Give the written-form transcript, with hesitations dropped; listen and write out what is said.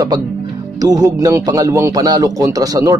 Sa pagtuhog ng pangalawang panalo kontra sa North.